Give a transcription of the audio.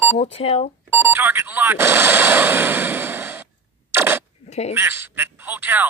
Hotel. Target locked. Okay. Miss at hotel.